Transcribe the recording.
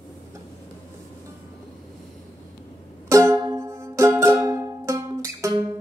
(no speech)